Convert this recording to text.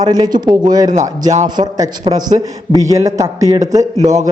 ലേക്ക് പോകുകയായിരുന്ന Jafar express BLA തട്ടിയെടുത്ത് ലോക.